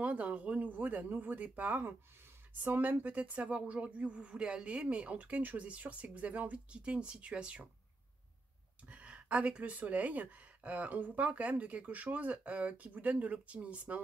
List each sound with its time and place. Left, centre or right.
0.0 s speech: right
8.8 s speech: right